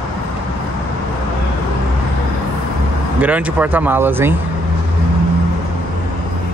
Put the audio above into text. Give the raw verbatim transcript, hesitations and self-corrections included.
Grande porta-malas, hein?